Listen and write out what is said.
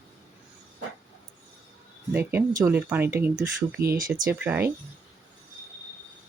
দেখেন ঝোলের পানিটা কিন্তু শুকিয়ে এসেছে প্রায়।